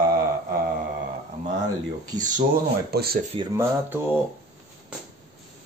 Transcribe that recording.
A Manlio chi sono e poi si è firmato.